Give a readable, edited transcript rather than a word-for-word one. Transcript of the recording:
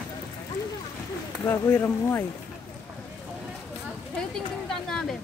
Baboy Ramuhay. Kayo ting-ting namin.